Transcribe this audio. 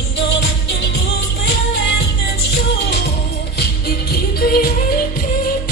Know that the moves will let them show. You keep creating.